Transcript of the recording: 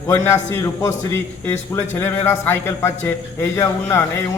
কন্যাশ্রী, রূপশ্রী, এই স্কুলের ছেলেমেয়েরা সাইকেল পাচ্ছে। এই যে উন্নয়ন, এই।